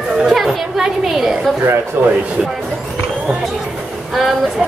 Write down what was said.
Kathy, I'm glad you made it. Congratulations.